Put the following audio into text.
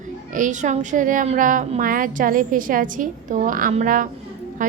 এই সংসারে আমরা মায়ার জালে ফেসে আছি, তো আমরা।